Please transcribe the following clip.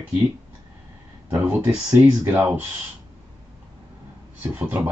Aqui. Então eu vou ter 6 graus. Se eu for trabalhar.